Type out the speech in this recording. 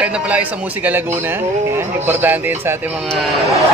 Na pala kayo sa Musika Laguna. Yan, importante yan sa ating mga